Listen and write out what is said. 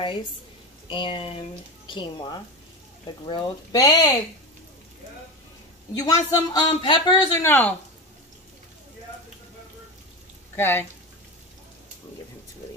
Rice and quinoa, the grilled. Babe, you want some peppers or no? Yeah, peppers. Okay. Let me give him two of these.